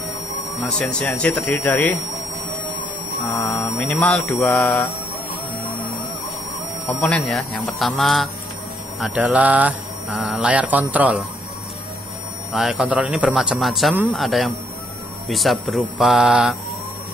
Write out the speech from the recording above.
Mesin CNC terdiri dari minimal dua komponen ya. Yang pertama adalah layar kontrol. Layar kontrol ini bermacam-macam, ada yang bisa berupa